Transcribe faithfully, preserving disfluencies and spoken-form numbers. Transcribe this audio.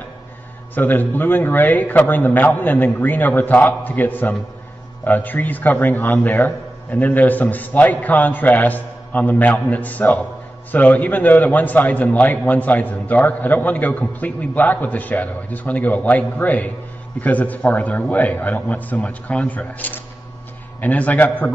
So there's blue and gray covering the mountain and then green over top to get some uh, trees covering on there. And then there's some slight contrast on the mountain itself. So even though that one side's in light, one side's in dark, I don't want to go completely black with the shadow. I just want to go a light gray because it's farther away. I don't want so much contrast. And as I got